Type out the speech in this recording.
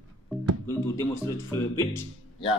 I'm going to demonstrate for you a bit. Yeah.